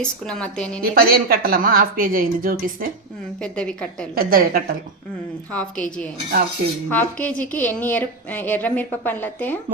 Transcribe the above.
తీసుకున్నాం అత్తయ్య నేను. ఈ 15 కట్టలమ్మా, హాఫ్ కేజీ అయింది జోకిస్తే. పెద్దవి కట్టలు. పెద్దవి కట్టలు. హాఫ్ కేజీ అయింది. Half KG. Half కేజీకి ఎన్ని ఎర్ర మిరప పండ్లు అత్తయ్య?